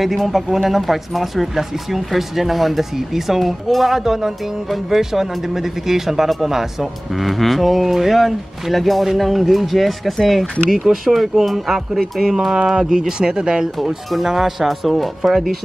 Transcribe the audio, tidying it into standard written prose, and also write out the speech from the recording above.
Pwede mong pagkunan ng parts, mga surplus, is yung first gen ng Honda City. So, kukuha ka doon onting conversion, onting modification para pumasok. So, yan. Nilagyan ko rin ng gauges kasi hindi ko sure kung accurate pa yung mga gauges nito dahil old school na nga siya. So, for additional